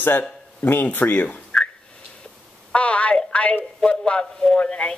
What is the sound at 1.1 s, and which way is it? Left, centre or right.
Speech, left.